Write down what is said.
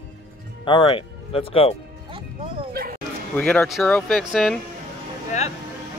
All right, let's go. We get our churro fix in. Yep.